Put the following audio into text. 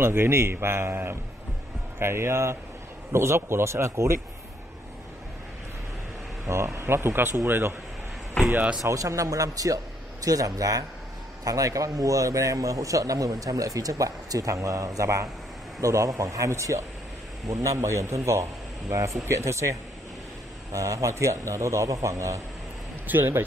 Là ghế nỉ và cái độ dốc của nó sẽ là cố định. Đó, lót thùng cao su đây rồi. Thì 655 triệu chưa giảm giá. Tháng này các bác mua bên em hỗ trợ 50% lệ phí trước bạ, trừ thẳng vào giá bán, đâu đó vào khoảng 20 triệu. Một năm bảo hiểm thân vỏ và phụ kiện theo xe. Hoàn thiện đâu đó vào khoảng chưa đến 7.